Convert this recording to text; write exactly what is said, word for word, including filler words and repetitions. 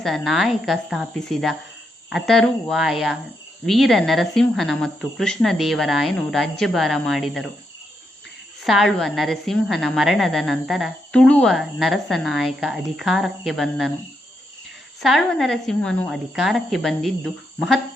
ನಾಯಕ ಸ್ಥಾಪಿಸಿದ. ತರುವಾಯ ವೀರ ನರಸಿಂಹನ ಮತ್ತು ಕೃಷ್ಣದೇವರಾಯನು ರಾಜ್ಯಭಾರ ಮಾಡಿದರು. ಸಾಳ್ವ ನರಸಿಂಹನ ಮರಣದ ನಂತರ ತುಳುವ ನರಸನಾಯಕ ಅಧಿಕಾರಕ್ಕೆ ಬಂದನು. ಸಾಳ್ವ ನರಸಿಂಹನು ಅಧಿಕಾರಕ್ಕೆ ಬಂದಿದ್ದು ಮಹತ್.